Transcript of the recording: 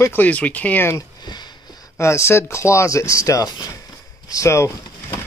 Quickly as we can. It said closet stuff. So